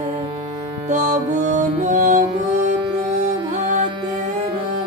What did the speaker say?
তব নব প্রভাতের।